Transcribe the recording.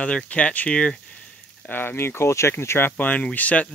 Another catch here. Me and Cole checking the trapline. We set